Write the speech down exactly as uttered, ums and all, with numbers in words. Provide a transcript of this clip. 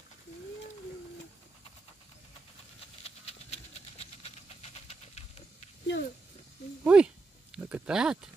No. Uy, look at that.